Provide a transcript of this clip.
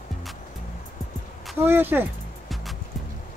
So wah yuh seh?